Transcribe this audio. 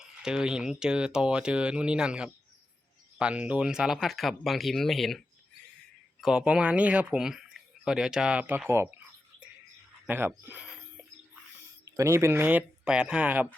เจอหินเจอตอเจอนู่นนี่นั่นครับ ปั่นโดนสารพัดครับ บางทีมันไม่เห็น ก็ประมาณนี้ครับผม ก็เดี๋ยวจะประกอบนะครับ ตัวนี้เป็นเมตร85ครับ